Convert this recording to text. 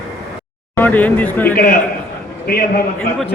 అంటే ఏం తీసుకునేది? ఇక్కడ ప్రియ.